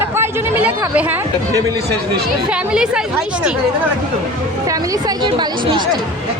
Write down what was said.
কয়জনে মিলে খাবে? হ্যাঁ, ফ্যামিলি সাইজ মিষ্টি। ফ্যামিলি সাইজ মিষ্টি, ফ্যামিলি সাইজের বালিশ মিষ্টি।